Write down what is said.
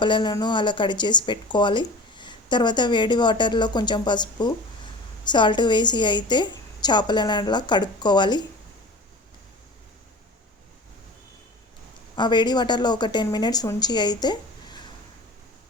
చేపలను అలా కట్ చేసి పెట్టుకోవాలి. తర్వాత వేడి వాటర్లో కొంచెం పసుపు, సాల్ట్ వేసి అయితే చేపలను అలా కడుక్కోవాలి. ఆ వేడి వాటర్లో ఒక 10 మినిట్స్ ఉంచి అయితే.